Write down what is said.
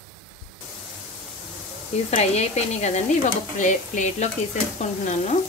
ఇవి ఫ్రై అయిపోయినాయి కదండి, ఇవి ఒక ప్లేట్లోకి తీసేసుకుంటున్నాను.